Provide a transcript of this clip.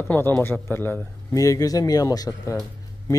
Akkumulyator almashib beriladi. Miya ko'ysa, miya almashib beradi.